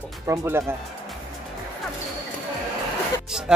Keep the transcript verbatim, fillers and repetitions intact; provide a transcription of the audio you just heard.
From Bulacan.